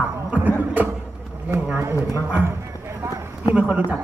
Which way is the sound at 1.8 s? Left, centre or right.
Right.